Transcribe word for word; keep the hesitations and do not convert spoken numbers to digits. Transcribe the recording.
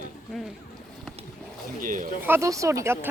응. 신기해요. 파도 소리 같아.